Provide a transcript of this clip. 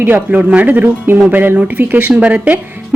Video upload ಮಾಡಿದ್ರು ನಿಮ್ಮ ಮೊಬೈಲಲ್ಲಿ ನೋಟಿಫಿಕೇಶನ್ ಬರುತ್ತೆ.